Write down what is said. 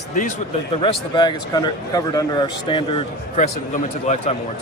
The rest of the bag is covered under our standard Crescent limited lifetime warranty.